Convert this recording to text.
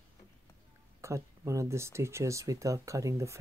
Cut one of the stitches without cutting the